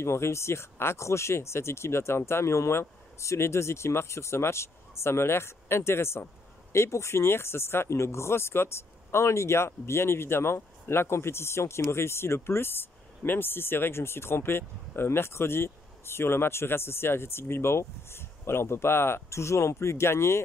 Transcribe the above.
Vont réussir à accrocher cette équipe d'Atalanta, mais au moins sur les deux équipes marquent sur ce match, ça me l'air intéressant. Et pour finir, ce sera une grosse cote en Liga, bien évidemment, la compétition qui me réussit le plus, même si c'est vrai que je me suis trompé mercredi sur le match Real Sociedad Athletic Bilbao. Voilà, on peut pas toujours non plus gagner.